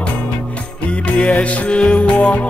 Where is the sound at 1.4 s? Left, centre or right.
Left.